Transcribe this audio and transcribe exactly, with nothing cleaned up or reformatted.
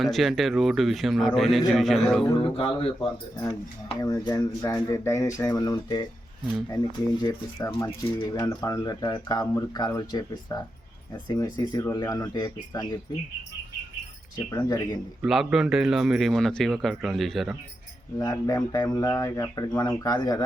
మంచి అంటే రోడ్డు విషయంలో, డ్రైనేజీ విషయంలో. కాలువ చెప్పు అంతే. ఆ, ఏమైనా జన్- డ్రైనేజ్ ఏమైనా ఉంటే అన్ని క్లీన్ చేపిస్తా, మంచి ఏమైనా పనులు అట్లా కా మురికి కాలువలు చేపిస్తా, సిమెంట్ సీసీ రోడ్లు ఏమైనా ఉంటే చేపిస్తా అని చెప్పి చెప్పడం జరిగింది. లాక్డౌన్ టైంలో మీరు ఏమైనా సేవా కార్యక్రమం చేశారా? లాక్డౌన్ టైంలో ఇక అప్పటికి మనం కాదు కదా.